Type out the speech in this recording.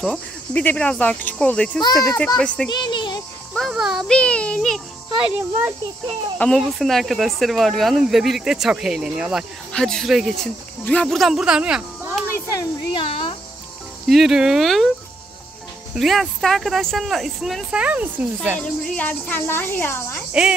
Bir de biraz daha küçük olduğu için sitede tek başına... Beni, baba beni, hadi markete. Ama bu senin arkadaşları var Rüya'nın ve birlikte çok eğleniyorlar. Hadi şuraya geçin. Rüya buradan, buradan Rüya. Vallahi sen Rüya. Yürü. Rüya, site arkadaşlarının isimlerini sayar mısın bize? Sayarım Rüya, bir tane daha Rüya var.